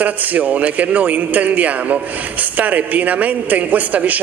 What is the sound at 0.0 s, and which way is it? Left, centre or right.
A man's voice, right.